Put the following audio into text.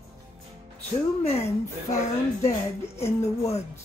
Two men found dead in the woods.